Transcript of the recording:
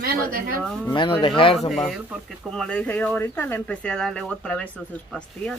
Menos de Gerson. Menos de Gerson, va. Él, porque como le dije yo ahorita, le empecé a darle otra vez sus pastillas.